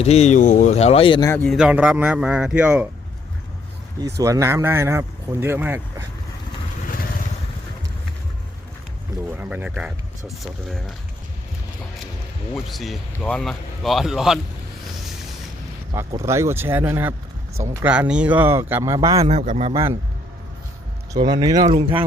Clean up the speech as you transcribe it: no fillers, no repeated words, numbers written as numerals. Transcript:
ที่อยู่แถวร้อยเอ็ดนะครับยินดีต้อนรับนะครับมาเที่ยว ที่สวนน้ำได้นะครับ คนเยอะมาก ดูนะบรรยากาศสดๆเลยนะ โอ้โหซีร้อนนะร้อนร้อน ฝากกดไลค์กดแชร์ด้วยนะครับ สงกรานต์นี้ก็กลับมาบ้านนะครับ กลับมาบ้าน ส่วนวันนี้เนาะลุงช่าง